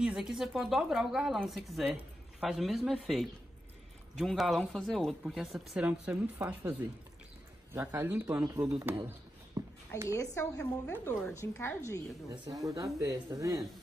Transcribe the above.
Isso aqui você pode dobrar o galão se você quiser. Faz o mesmo efeito de um galão fazer outro, porque essa cerâmica é muito fácil de fazer. Já cai limpando o produto nela. Aí esse é o removedor de encardido. Essa é a cor da peça, tá vendo?